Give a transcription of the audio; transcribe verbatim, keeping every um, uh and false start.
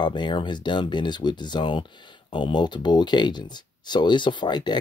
Bob Arum has done business with D A Z N on multiple occasions. So it's a fight that